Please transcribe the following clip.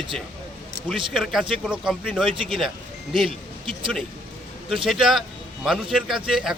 হয়েছে, পুলিশের কাছে কোনো কমপ্লেন হয়েছে কিনা, নীল, কিচ্ছু নেই। তো সেটা মানুষের কাছে।